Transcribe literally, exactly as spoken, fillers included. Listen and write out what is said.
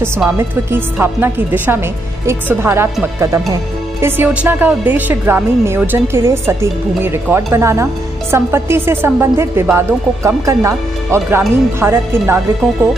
स्वामित्व की स्थापना की दिशा में एक सुधारात्मक कदम है। इस योजना का उद्देश्य ग्रामीण नियोजन के लिए सटीक भूमि रिकॉर्ड बनाना, संपत्ति से संबंधित विवादों को कम करना और ग्रामीण भारत के नागरिकों को।